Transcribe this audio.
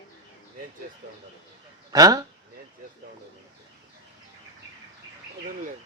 నేను చేస్తూ ఉండాలి. ఆ? నేను చేస్తూ ఉండాలి.